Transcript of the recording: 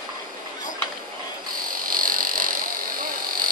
(no speech)